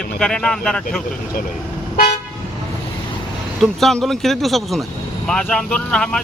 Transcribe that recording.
शेतकऱ्यांना अंधारात ठेवतोय. तुमचं आंदोलन किती दिवसापासून आहे? माझं आंदोलन हा.